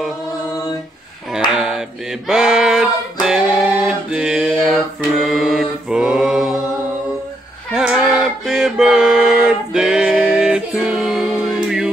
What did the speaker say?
Happy birthday, dear Fruitful. Happy birthday to you.